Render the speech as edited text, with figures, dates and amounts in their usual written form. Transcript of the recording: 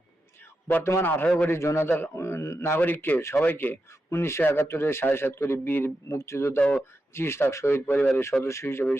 বর্তমান 18 কোটি জনতা নাগরিককে সবাইকে 1971-এর 7.5 কোটি বীর মুক্তিযোদ্ধা ও 30 লাখ শহীদ পরিবারের সদস্য হিসেবে।